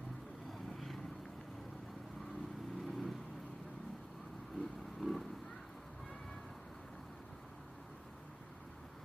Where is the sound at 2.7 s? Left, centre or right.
Centre.